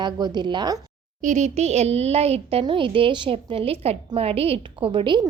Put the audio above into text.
ಆಗೋದಿಲ್ಲ. ಈ ರೀತಿ ಎಲ್ಲ ಹಿಟ್ಟನ್ನು ಇದೇ ಶೇಪ್ನಲ್ಲಿ ಕಟ್ ಮಾಡಿ ಇಟ್ಕೊಬಿಡಿ.